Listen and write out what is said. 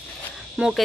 Một cái.